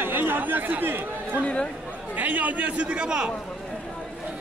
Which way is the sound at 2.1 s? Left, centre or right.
Right.